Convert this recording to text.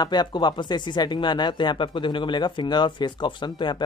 यहाँ पे आपको वापस से इसी सेटिंग में आना है। तो यहाँ पे आपको देखने को मिलेगा फिंगर और फेस का ऑप्शन। तो यहाँ पे।